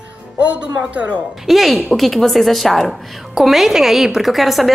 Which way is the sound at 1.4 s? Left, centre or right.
Centre.